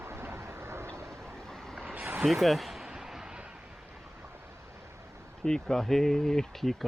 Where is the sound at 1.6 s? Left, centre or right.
Centre.